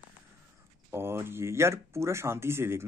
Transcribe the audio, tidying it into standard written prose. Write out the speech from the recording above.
और ये यार पूरा शांति से देखना।